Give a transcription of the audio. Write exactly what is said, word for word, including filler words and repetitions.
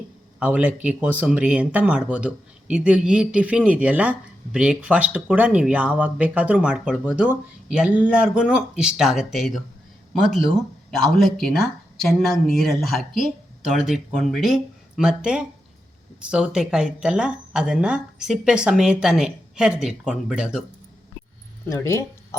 ಅವಲಕ್ಕಿ ಕೋಸಂಬರಿ ಅಂತ ಮಾಡ್ಬೋದು. ಇದು ಈ ಟಿಫಿನ್ ಇದೆಯಲ್ಲ, ಬ್ರೇಕ್ಫಾಸ್ಟ್ ಕೂಡ ನೀವು ಯಾವಾಗ ಬೇಕಾದರೂ ಮಾಡ್ಕೊಳ್ಬೋದು. ಎಲ್ಲರಿಗೂ ಇಷ್ಟ ಆಗುತ್ತೆ ಇದು. ಮೊದಲು ಅವಲಕ್ಕಿನ ಚೆನ್ನಾಗಿ ನೀರಲ್ಲಿ ಹಾಕಿ ತೊಳೆದಿಟ್ಕೊಂಡ್ಬಿಡಿ. ಮತ್ತು ಸೌತೆಕಾಯಿ ಇತ್ತಲ್ಲ, ಅದನ್ನು ಸಿಪ್ಪೆ ಸಮೇತನೇ ಹೆರ್ದಿಟ್ಕೊಂಡು ಬಿಡೋದು. ನೋಡಿ.